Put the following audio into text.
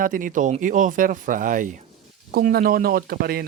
Natin itong i-over fry. Kung nanonood ka pa rin.